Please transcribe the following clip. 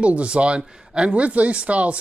Design, and with these styles